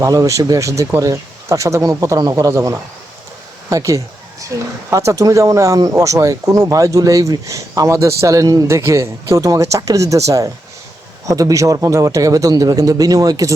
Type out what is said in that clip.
ভালোবেসে বিয়ে শাদী করে, তার সাথে কোনো প্রতারণা করা যাবে না, নাকি? জি। আচ্ছা, তুমি যেমন এখন অসহায়, কোনো ভাই যদি এই আমাদের চ্যানেল দেখে কেউ তোমাকে চাকরি দিতে চায়, হয়তো 20,000 50,000 টাকা বেতন দেবে, কিন্তু বিনিময়ে কিছু।